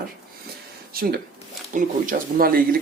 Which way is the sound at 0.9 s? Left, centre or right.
Right.